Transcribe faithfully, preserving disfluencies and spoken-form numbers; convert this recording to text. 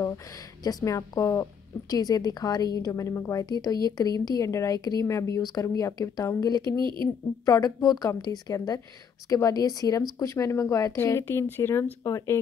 तो जस्ट मैं आपको चीज़ें दिखा रही हूँ जो मैंने मंगवाई थी। तो ये क्रीम थी, under eye cream, मैं अभी यूज़ करूँगी, आपके बताऊँगी, लेकिन ये इन प्रोडक्ट बहुत कम थी इसके अंदर। उसके बाद ये सीरम्स कुछ मैंने मंगवाए थे, तीन सीरम्स और एक।